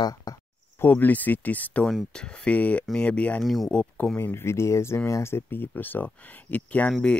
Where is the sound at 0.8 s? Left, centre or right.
Left.